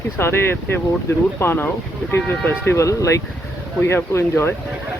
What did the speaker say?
کہ سارے ایتھے ووٹ ضرور پان آؤ۔ It is a festival, like we have to enjoy.